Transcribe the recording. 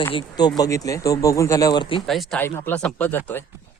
ही तोफ बघितले, तो बघून झाल्यावरती काहीच टाइम आपला संपत जातोय.